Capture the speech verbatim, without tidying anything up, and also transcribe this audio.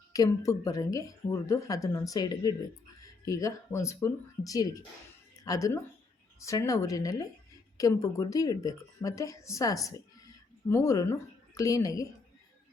ಕೆಂಪಗೆ ಬರೋಂಗೆ ಹುರಿದು ಅದನ್ನೊಂದು ಸೈಡಿಗೆ ಇಡಬೇಕು. ಈಗ ಒಂದು ಸ್ಪೂನ್ ಜೀರಿಗೆ, ಅದನ್ನು ಸಣ್ಣ ಉರಿನಲ್ಲಿ ಕೆಂಪಗೆ ಹುರಿದು ಇಡಬೇಕು. ಮತ್ತು ಸಾಸಿವೆ ಮೂರನ್ನು ಕ್ಲೀನಾಗಿ.